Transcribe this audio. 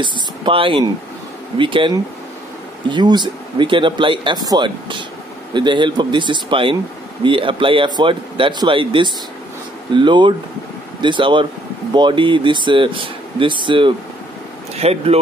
Spine, we can apply effort. With the help of this spine, we apply effort. That's why this load, this our body, this head load.